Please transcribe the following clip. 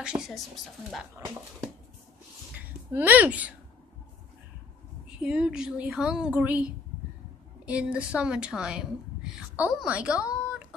Actually says some stuff on the back. Hold on. Moose! Hugely hungry in the summertime. Oh my god.